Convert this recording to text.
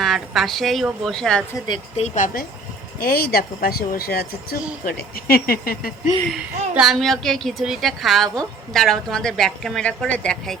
আর পাশেই ও বসে আছে, দেখতেই পাবে। এই দেখো পাশে বসে আছে চুপ করে। তো আমি ওকে খিচুড়িটা খাওয়াবো। দাঁড়াও তোমাদের ব্যাক ক্যামেরা করে দেখাই।